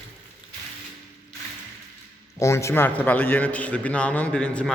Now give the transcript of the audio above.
12 mərtəbəli yeni tikili binanın birinci.